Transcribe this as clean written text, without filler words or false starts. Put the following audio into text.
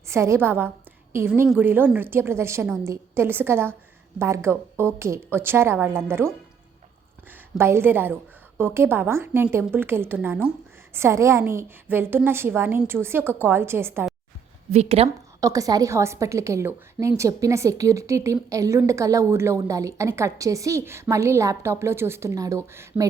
సరే బావా, ఈవినింగ్ గుడిలో నృత్య ప్రదర్శన ఉంది తెలుసు కదా. భార్గవ్ ఓకే, వచ్చారా వాళ్ళందరూ? బయలుదేరారు. ఓకే బావా, నేను టెంపుల్కి వెళ్తున్నాను. సరే అని వెళ్తున్న శివానిని చూసి ఒక కాల్ చేస్తాడు. విక్రమ్, ఒకసారి హాస్పిటల్కి వెళ్ళు, నేను చెప్పిన సెక్యూరిటీ టీం ఎల్లుండి కల్లా ఊర్లో ఉండాలి అని కట్ చేసి మళ్ళీ ల్యాప్టాప్లో చూస్తున్నాడు.